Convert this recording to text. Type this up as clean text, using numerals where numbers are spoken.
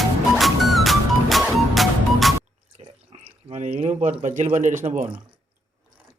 మన ఈవినింగ్ పాటు బజ్జీల బండి వేసినా బాగున్నా.